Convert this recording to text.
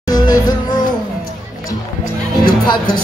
Living room. Your pipe.